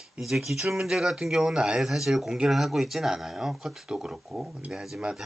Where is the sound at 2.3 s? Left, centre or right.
Centre.